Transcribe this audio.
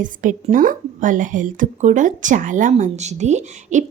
పెట్టినా వాళ్ళ హెల్త్ కూడా చాలా మంచిది. ఈ.